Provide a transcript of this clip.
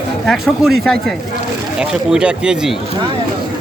120 চাইছে। 120 টাকা কেজি।